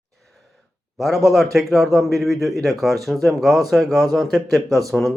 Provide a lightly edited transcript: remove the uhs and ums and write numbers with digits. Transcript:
Merhabalar, tekrardan bir video ile karşınızdayım. Galatasaray Gaziantep deplasmanında.